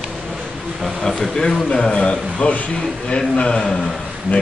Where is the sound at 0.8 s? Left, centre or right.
Centre.